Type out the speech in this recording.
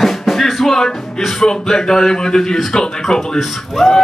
This one is from Black Dahlia Murder. It's called Necropolis.